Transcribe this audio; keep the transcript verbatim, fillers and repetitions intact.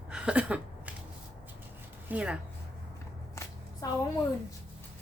นี่ล่ะ สองหมื่น